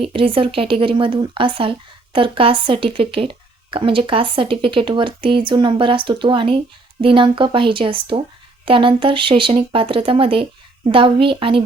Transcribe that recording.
Reserve कॅटेगरीमधून असाल तर caste certificate, म्हणजे कास्ट सर्टिफिकेटवरती जो नंबर असतो तो आणि दिनांक पाहिजे असतो. त्यानंतर शैक्षणिक पात्रतेमध्ये 10वी आणि